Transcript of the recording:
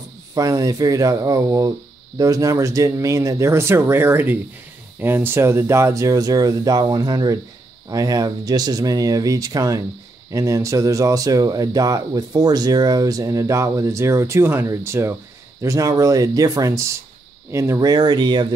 Finally, they figured out, oh, well, those numbers didn't mean that there was a rarity. And so the .00, the .100, I have just as many of each kind. And then so there's also a dot with 4 zeros and a dot with a 0 200. So there's not really a difference in the rarity of the